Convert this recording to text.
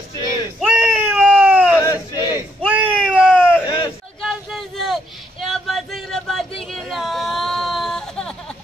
We want! We want! என் பசங்களை பாத்தீங்களா?